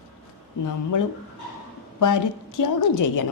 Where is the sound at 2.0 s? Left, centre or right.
Left.